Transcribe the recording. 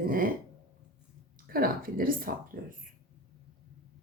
Karanfilleri saplıyoruz.